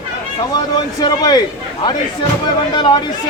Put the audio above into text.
225 रुपये, 250 रुपये बंडल, 250.